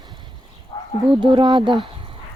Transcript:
Буду рада.